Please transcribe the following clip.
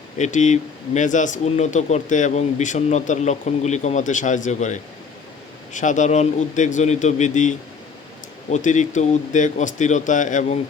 এটি মেজাজ উন্নত করতে এবং বিষণ্ণতার লক্ষণগুলি কমাতে সাহায্য করে। সাধারণ উদ্বেগজনিত ব্যাধি, অতিরিক্ত উদ্বেগ, অস্থিরতা এবং